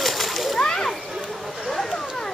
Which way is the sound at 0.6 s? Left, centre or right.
Centre.